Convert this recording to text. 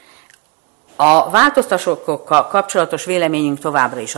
A változtatásokkal kapcsolatos véleményünk továbbra is.